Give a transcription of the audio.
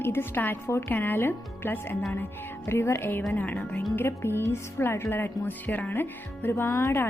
ഇത് Stratford canal plus എന്താണ് river ഏവൻ ആണ്. ഭയങ്കര പീസ്ഫുൾ ആയിട്ടുള്ള ഒരു അറ്റ്മോസ്ഫിയർ ആണ്. ഒരുപാട്.